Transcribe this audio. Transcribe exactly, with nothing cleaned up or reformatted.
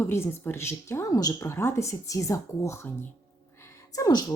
В різній сфері життя може програтися ці закохані. Це можливо.